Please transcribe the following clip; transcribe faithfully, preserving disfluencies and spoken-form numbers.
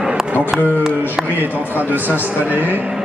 Donc le jury est en train de s'installer.